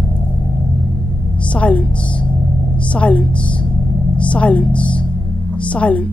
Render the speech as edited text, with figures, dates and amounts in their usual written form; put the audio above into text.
Silence, silence, silence, silence.